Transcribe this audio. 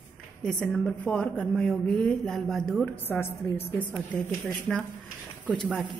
Lesson number 4 कर्मयोगी लाल बहादुर शास्त्री, उसके स्वाध्याय के प्रश्न कुछ बाकी।